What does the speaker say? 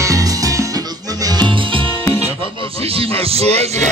De los memes. La famosísima suegra.